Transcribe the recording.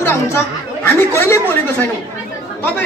कुरा हुन्छ, हामी कहिले बोलेको छैनौँ। तपाईँ।